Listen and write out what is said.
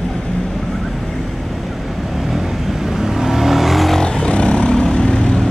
(no speech)